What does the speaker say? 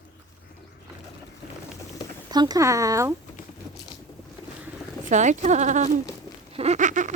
ทองขาว สอยทอง